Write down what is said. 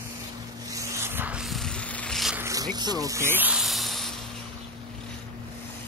Brakes are okay.